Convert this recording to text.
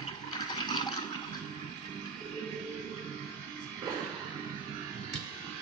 (no speech)